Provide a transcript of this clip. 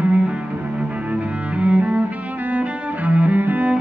(no speech)